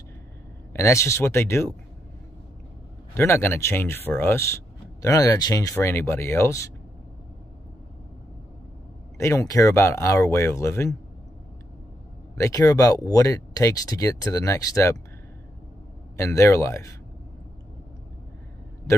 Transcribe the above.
And that's just what they do. They're not going to change for us. They're not going to change for anybody else. They don't care about our way of living. They care about what it takes to get to the next step in their life. The